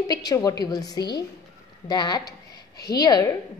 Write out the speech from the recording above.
Picture, what you will see that here.